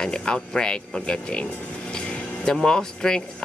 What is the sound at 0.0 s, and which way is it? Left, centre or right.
Speech, centre.